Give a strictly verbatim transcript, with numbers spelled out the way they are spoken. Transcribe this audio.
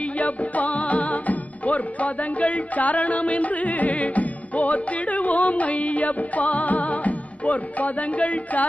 ஐயப்பா பொற்பதங்கள் சரணம் என்று போற்றிடுவோம் ஐயப்பா. பொற்பதங்கள்.